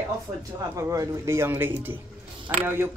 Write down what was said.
Offered to have a word with the young lady. I know you.